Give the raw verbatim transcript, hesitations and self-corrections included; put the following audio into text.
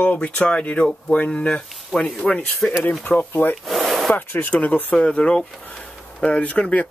All be tidied up when uh, when it, when it's fitted in properly. Battery's going to go further up. Uh, there's going to be a